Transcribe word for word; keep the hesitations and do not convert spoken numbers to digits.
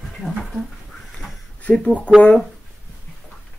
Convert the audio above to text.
Tu entends? C'est pourquoi.